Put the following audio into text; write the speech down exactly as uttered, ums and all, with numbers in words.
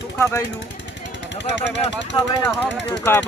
સુખાભાઈનું. નકર તમને સુખાભાઈના હમ. સુખા.